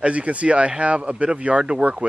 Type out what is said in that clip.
As you can see, I have a bit of yard to work with.